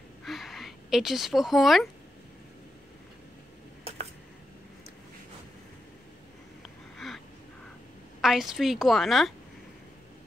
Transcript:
H is for horn. I is for iguana.